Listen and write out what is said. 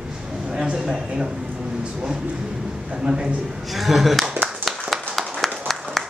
Và em sẽ bẻ cái gầm mình xuống. Cảm ơn các anh chị.